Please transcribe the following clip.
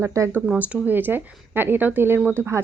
কালারটা একদম নষ্ট হয়ে যায়। আর এটাও তেলের মধ্যে ভাজা।